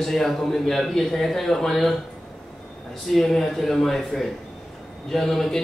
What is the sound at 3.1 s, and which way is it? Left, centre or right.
A man's voice, centre.